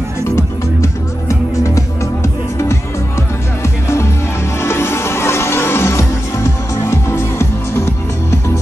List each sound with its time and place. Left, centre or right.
1.6 s music: left
4.6 s music: left